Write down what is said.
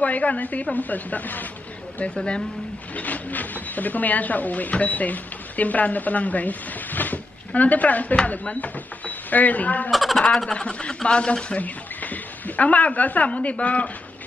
Why ka na? Sige pa, massage ta. Okay, so lemon. Sabi ko maya na siya uwi kasi temprano pa lang, guys. Anong temprano sa Tagalog man? Early. Maaga. Maaga, guys. Ang maaga sa mo, di ba?